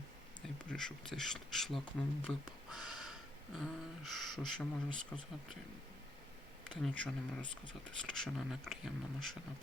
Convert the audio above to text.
Дай Боже, щоб цей шлак вам випав. Що ще можу сказати? Та нічого не можу сказати. Страшенно неприємна машина.